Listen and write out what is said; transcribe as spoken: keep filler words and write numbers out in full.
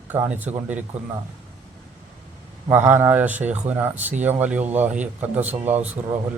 കാണിച്ചു കൊണ്ടിരിക്കുന്ന മഹാനായ ഷെയ്ഖുന സി എം വലിയുല്ലാഹി ഖദ്ദസല്ലാഹു സിറഹുൽ.